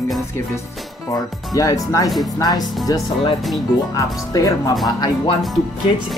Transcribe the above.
I'm gonna skip this part. Yeah, it's nice, it's nice. Just let me go upstairs, mama. I want to catch.